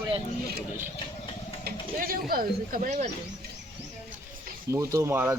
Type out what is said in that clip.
એ જેવું કહું છું, ખબર નહીં પડતી. હું તો મારા.